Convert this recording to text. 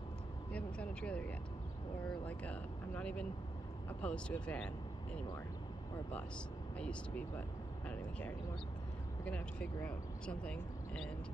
We haven't found a trailer yet, or like a, I'm not even opposed to a van anymore, or a bus. I used to be, but I don't even care anymore. We're gonna have to figure out something, and